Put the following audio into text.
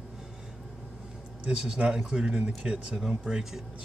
This is not included in the kit, so don't break it.